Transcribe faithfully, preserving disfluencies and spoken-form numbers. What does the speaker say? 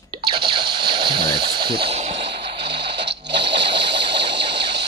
Let's skip.